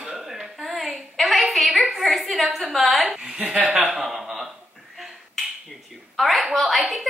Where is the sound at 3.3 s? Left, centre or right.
Centre.